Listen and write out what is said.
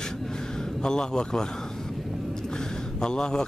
الله أكبر، الله أكبر.